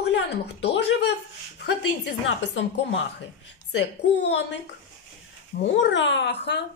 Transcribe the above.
Поглянемо, хто живе в хатинці з написом комахи. Це коник, мураха.